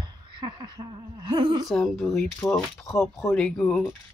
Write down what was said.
C'est un bruit propre au Lego.